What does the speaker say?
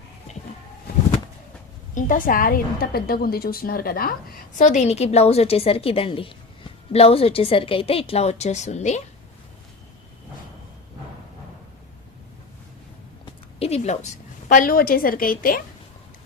ఇంత శారీ ఎంత పెద్దగా ఉంది చూస్తున్నారు కదా. సో దీనికి బ్లౌజ్ వచ్చేసరికి ఇదండి. బ్లౌజ్ వచ్చేసరికి అయితే ఇట్లా వచ్చేస్తుంది. ఇది బ్లౌజ్. పళ్ళు వచ్చేసరికి అయితే